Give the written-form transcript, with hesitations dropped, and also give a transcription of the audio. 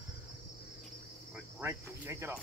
Right, yank it off.